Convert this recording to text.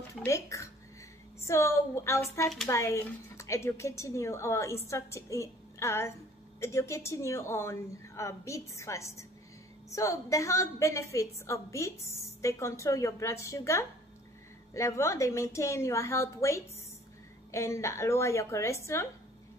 To make. So I'll start by educating you or instructing, educating you on beets first. So the health benefits of beets: they control your blood sugar level, they maintain your health weights and lower your cholesterol.